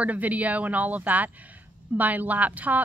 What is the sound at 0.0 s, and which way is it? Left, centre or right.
A woman's voice, right.